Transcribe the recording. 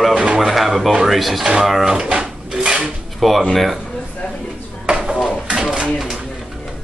Out to the Winter Harbor boat races tomorrow. Supporting that.